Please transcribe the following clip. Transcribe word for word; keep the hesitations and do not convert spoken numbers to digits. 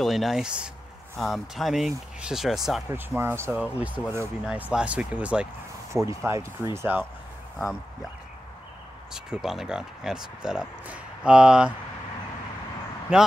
Really nice um, timing. Your sister has soccer tomorrow, so at least the weather will be nice. Last week it was like forty-five degrees out. Um, yuck. There's poop on the ground. I gotta scoop that up. Uh, not.